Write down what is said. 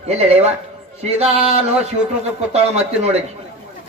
ಎಲ್ಲಿ ಎಳೆಯವ? ಸೀದಾ ನೋ ಶೂಟ್ರು ಕೂತಾಳ ಮತ್ತೆ ನೋಡಿ.